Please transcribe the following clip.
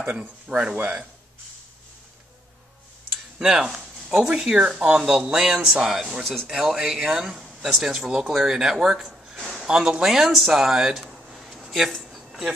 Happen right away. Now, over here on the LAN side, where it says LAN, that stands for Local Area Network. On the LAN side, if